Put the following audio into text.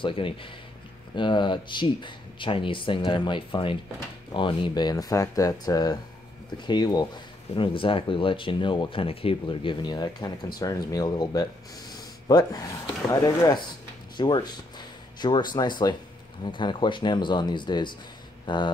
Like any cheap Chinese thing that I might find on eBay. And the fact that the cable, they don't exactly let you know what kind of cable they're giving you, that kind of concerns me a little bit. But I digress. She works. She works nicely. I kind of question Amazon these days.